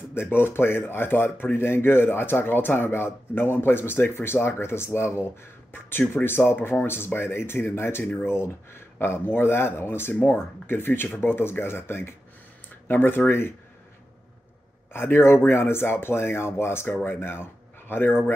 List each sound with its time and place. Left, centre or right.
0.1 s speech: left
14.9 s speech: left